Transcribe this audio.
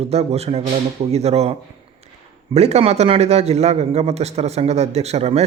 ವಿರುದ್ಧ ಘೋಷಣೆಗಳನ್ನು ಕೂಗಿದರು. ಬಳಿಕ ಮಾತನಾಡಿದ ಜಿಲ್ಲಾ ಗಂಗಾಮತಸ್ಥರ ಸಂಘದ ಅಧ್ಯಕ್ಷ ರಮೇಶ್.